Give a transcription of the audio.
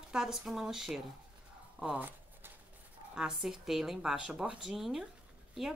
Adaptadas para uma lancheira. Ó, acertei lá embaixo a bordinha e